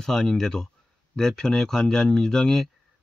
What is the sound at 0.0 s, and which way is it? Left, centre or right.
Speech, centre.